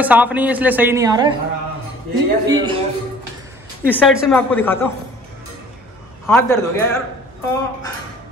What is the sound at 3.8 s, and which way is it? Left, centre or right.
Speech, centre.